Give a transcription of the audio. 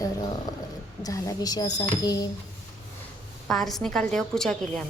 तर झाला विषय असा की पारसने काल देवपूजा केली आम्ही.